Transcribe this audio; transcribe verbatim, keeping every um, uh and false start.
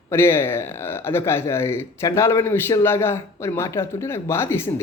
మరి అదొక చండాలమైన విషయంలాగా మరి మాట్లాడుతుంటే నాకు బాధ వేసింది.